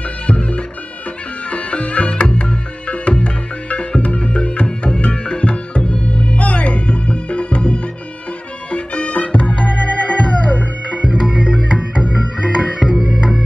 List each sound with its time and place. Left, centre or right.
0.3 s music: left
11.0 s music: right
12.8 s music: centre